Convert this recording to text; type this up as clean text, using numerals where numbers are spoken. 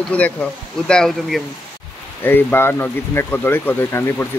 ଦେଖ ଉଦା ହଉଛନ୍ତି କେମିତି। ଏଇ ବା ନଗିଥିଲେ କଦଳୀ, କଦଳୀ କାନ୍ଦି ପଡ଼ିଛି।